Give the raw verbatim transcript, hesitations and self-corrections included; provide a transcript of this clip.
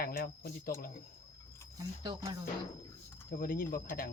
ดังแล้วฝนสิตกแล้ว ให้มันตกมาเลย เจะบ่ได้ยินบ่ผ้าดัง